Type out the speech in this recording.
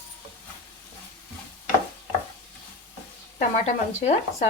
టమాటా మంచిగా.